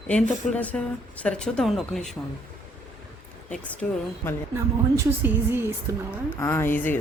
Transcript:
ఏం తప్పులు రాసావా? సరే చూద్దాం, ఉండు ఒక నిమిషం ఆగు. నెక్స్ట్ మళ్ళీ. నా మొహం చూసి ఈజీ ఇస్తున్నావా? ఈజీగా.